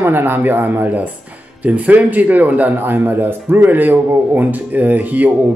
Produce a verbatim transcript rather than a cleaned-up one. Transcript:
Und dann haben wir einmal das, den Filmtitel und dann einmal das Blu-ray-Logo und äh, hier oben.